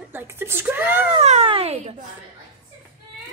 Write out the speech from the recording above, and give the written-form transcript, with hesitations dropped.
Like, subscribe!